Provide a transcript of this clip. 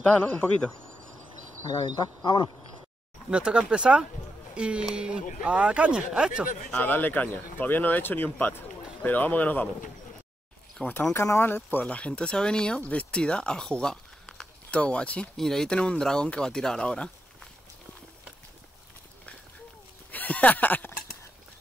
¿No? Un poquito. A calentar, vámonos. Nos toca empezar y a caña, a esto. A darle caña. Todavía no he hecho ni un pat, pero vamos que nos vamos. Como estamos en carnavales, pues la gente se ha venido vestida a jugar. Todo guachi. Y ahí tenemos un dragón que va a tirar ahora.